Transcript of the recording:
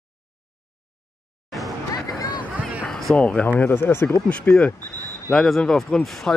So, wir haben hier das erste Gruppenspiel. Leider sind wir aufgrund